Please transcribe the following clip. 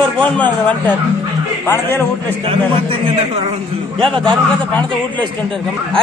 ஒரு போன் வந்துட்டார். பணத்தையில வீட்டுல வச்சுட்டு வந்துட்டாரு. ஏப்பா தருமத்தை பணத்தை வீட்டுல வச்சுட்டு வந்துட்டாரு.